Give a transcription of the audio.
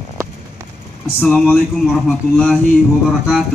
Assalamualaikum warahmatullahi wabarakatuh.